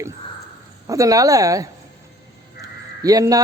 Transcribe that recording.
அதனால் என்னால்.